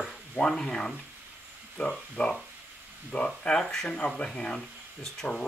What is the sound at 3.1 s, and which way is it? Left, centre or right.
Speech, left.